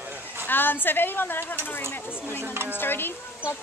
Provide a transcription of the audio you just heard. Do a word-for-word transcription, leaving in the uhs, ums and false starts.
Um, so if anyone that I haven't already met this morning, my name's Jodie.